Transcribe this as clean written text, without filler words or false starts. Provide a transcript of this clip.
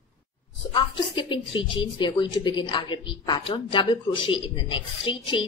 So after skipping 3 chains, we are going to begin our repeat pattern. Double crochet in the next 3 chains.